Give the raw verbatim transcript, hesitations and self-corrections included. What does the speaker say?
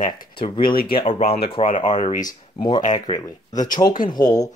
Neck to really get around the carotid arteries more accurately. The choke and hold.